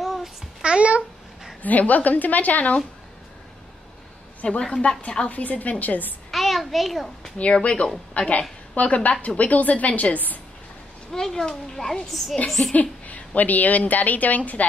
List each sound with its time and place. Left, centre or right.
0.0 s babbling: centre
0.6 s a child's voice: right
1.6 s a woman's voice: left
4.4 s a child's voice: centre
5.3 s a woman's voice: left
6.3 s a child's voice: centre
7.3 s a woman's voice: left
11.1 s a child's voice: centre
12.7 s a woman's voice: left